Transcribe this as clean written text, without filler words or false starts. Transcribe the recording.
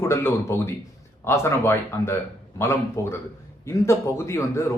குடல்ல ஒரு பகுதி ஆசனவாய், அந்த மலம் போகிறது. இந்த பகுதி வந்து